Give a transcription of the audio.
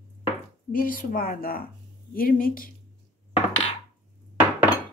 1 su bardağı irmik.